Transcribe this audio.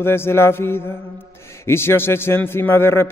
De la vida, y se os eche encima de repente.